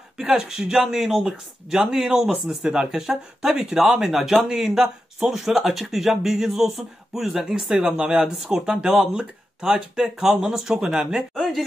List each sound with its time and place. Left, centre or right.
0.2 s speech: centre
11.3 s speech: centre